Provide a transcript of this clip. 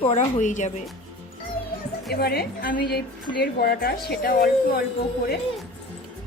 বড়া হয়ে যাবে। এবারে আমি যে ফুলের বড়াটা সেটা অল্প অল্প করে।